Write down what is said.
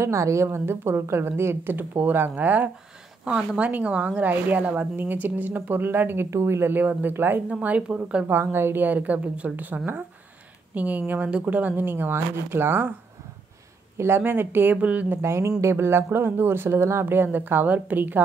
நிறைய வந்து பொருட்கள் வந்து எடுத்துகிட்டு போகிறாங்க. ஸோ அந்த மாதிரி நீங்கள் வாங்குகிற ஐடியாவில் வந்தீங்க, சின்ன சின்ன பொருளாக நீங்கள் டூ வீலர்லேயே வந்துக்கலாம். இந்த மாதிரி பொருட்கள் வாங்க ஐடியா இருக்குது அப்படின்னு சொல்லிட்டு சொன்னால் நீங்கள் இங்கே வந்து கூட வந்து நீங்கள் வாங்கிக்கலாம். எல்லாமே அந்த டேபிள், இந்த டைனிங் டேபிள்லாம் கூட வந்து ஒரு சிலதெல்லாம் அப்படியே அந்த கவர் பிரிக்காம.